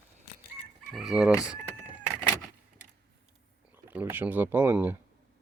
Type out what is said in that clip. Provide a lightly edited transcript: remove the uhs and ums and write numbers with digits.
Зараз включимо запалення.